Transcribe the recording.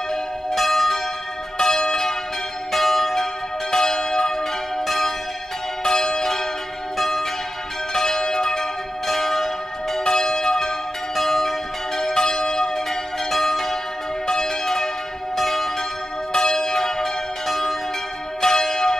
(no speech)